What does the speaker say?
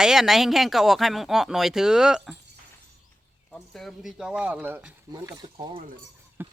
อันไหนแห้งๆก็ออกให้มันเงาะหน่อยเถอะ ทำเติมที่จะว่าแหละเหมือนกับเจ้าของเลยแหละ